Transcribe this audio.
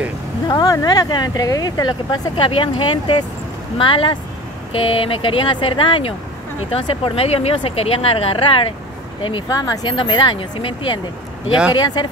No, no era que me entregué, lo que pasa es que habían gentes malas que me querían hacer daño. Entonces por medio mío se querían agarrar de mi fama haciéndome daño, ¿sí me entiendes? Ellas querían ser